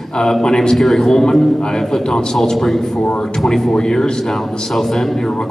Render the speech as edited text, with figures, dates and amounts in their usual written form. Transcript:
My name is Gary Holman. I've lived on Salt Spring for 24 years down at the south end near.